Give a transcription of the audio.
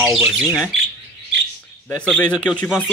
Alvazinho, né? Dessa vez aqui eu tive uma